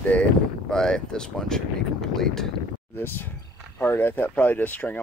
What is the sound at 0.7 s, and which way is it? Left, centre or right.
Speech, centre.